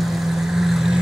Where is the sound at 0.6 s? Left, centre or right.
Centre.